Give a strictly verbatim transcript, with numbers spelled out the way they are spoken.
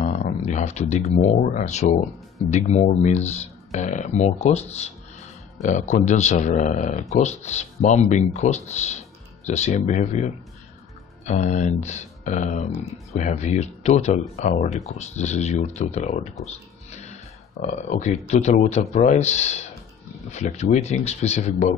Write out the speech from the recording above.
Um, you have to dig more, and so dig more means uh, more costs, uh, condenser uh, costs, pumping costs, the same behavior. And um, we have here total hourly cost. This is your total hourly cost. Uh, okay, total water price fluctuating, specific power.